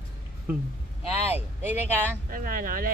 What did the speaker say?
Rồi, đi đi con. Bye bye nội đi.